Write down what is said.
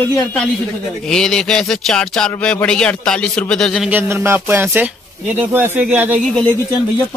48 रुपए। ये देखो ऐसे 4-4 रुपए पड़ेगी, 48 रुपए दर्जन के अंदर में आपको यहाँ से। ये देखो ऐसे की आ जाएगी गले की चैन भैया।